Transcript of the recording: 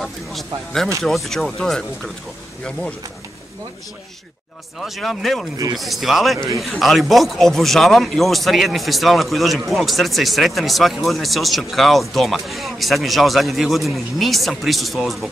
Aktivnost. Nemojte otići, ovo to je ukratko. Jel može tako? Da vas ne lažem, ja ne volim druge festivale, ali Bog obožavam i ovo je u stvari jedini festival na koji dođem punog srca i sretan i svake godine se osjećam kao doma. I sad mi je žao, zadnje 2 godine nisam prisustvovao zbog